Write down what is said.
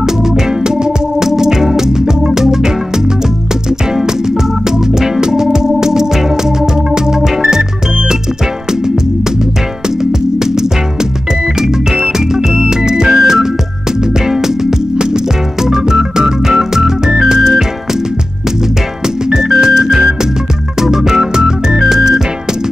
(no speech)